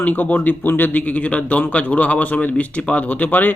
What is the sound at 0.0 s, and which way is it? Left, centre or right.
Speech, left.